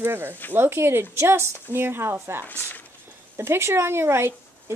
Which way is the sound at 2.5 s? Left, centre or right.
Left.